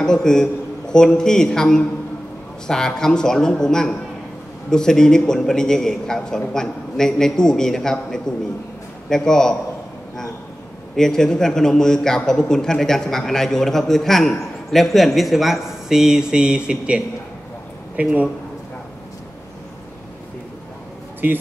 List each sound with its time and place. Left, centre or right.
0.0 s a man's voice: centre
11.0 s a man's voice: centre; by 18.3 s right